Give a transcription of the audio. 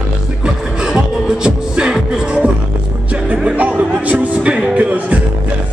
All of the true seekers, brothers projected with all of the true speakers. Yes.